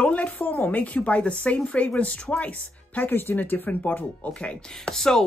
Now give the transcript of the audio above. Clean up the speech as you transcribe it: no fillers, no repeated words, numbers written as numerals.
Don't let FOMO make you buy the same fragrance twice, packaged in a different bottle, okay? So